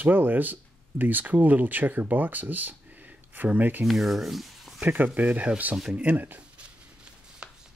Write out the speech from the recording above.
As well as these cool little checker boxes for making your pickup bed have something in it.